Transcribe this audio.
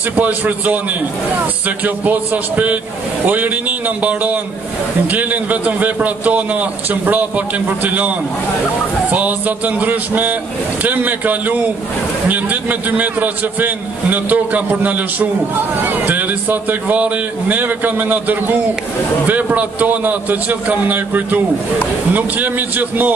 Si po e shfrytëzoni, se kjo botë sa shpejt, oj rini na mbaron, ngelin vetëm veprat tona që mbrapa kem për t'i lanë. Faza të ndryshme kem me kalu, një ditë me 2 metra qefin në tokë kanë për na lëshu. Derisa tek varri neve kanë me na dërgu, veprat tona të gjithë kanë me na i kujtu. Nuk jemi gjithmonë.